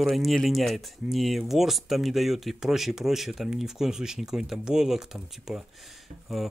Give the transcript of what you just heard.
Не линяет, ни ворс там не дает и прочее, прочее, там ни в коем случае никакой там войлок, там типа.